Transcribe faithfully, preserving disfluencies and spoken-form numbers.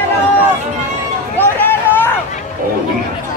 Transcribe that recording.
Oh, we have.